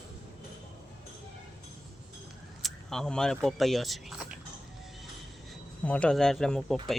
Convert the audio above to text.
આ અમારે પપૈયો છે, મોટો થાય એટલે હું પપૈયો.